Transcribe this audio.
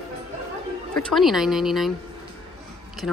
for $29.99. You can